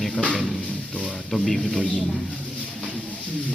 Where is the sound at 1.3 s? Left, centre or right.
Centre.